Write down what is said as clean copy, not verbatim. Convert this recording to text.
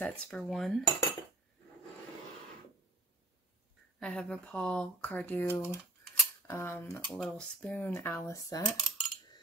Sets for one. I have a Paul Cardew little spoon Alice set.